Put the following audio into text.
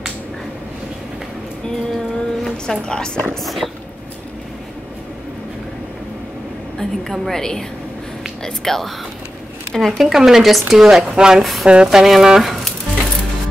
And sunglasses. I think I'm ready. Let's go. And I think I'm gonna just do like one full banana.